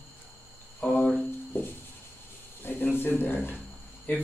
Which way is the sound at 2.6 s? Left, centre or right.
Left.